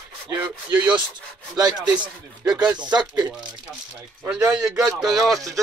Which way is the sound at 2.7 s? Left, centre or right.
Right.